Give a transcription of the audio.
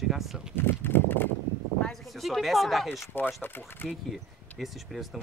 Investigação. Se eu soubesse da resposta por que que esses presos estão